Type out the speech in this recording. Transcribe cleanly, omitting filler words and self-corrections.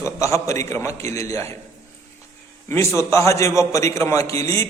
स्वतः परिक्रमा केलेली आहे. मी स्वतः जेव्हा परिक्रमा केली.